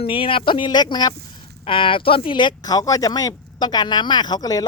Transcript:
นี้นะครับต้นนี้เล็กนะครับ ต้นที่เล็กเขาก็จะไม่ต้องการน้ำมากเขาก็เลย